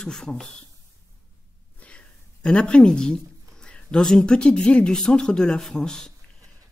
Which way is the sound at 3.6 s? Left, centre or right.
Centre.